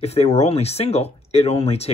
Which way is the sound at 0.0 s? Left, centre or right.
Left.